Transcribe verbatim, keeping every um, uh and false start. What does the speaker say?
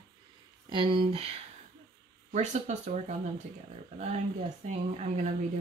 And we're supposed to work on them together, but I'm guessing I'm gonna be doing